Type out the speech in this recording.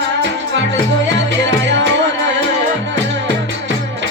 વાટ જોયા દેરાયા.